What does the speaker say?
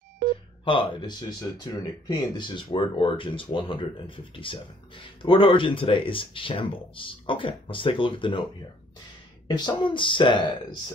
Hi, this is Tutor Nick P, and this is Word Origins 157. The word origin today is shambles. Okay, let's take a look at the note here. If someone says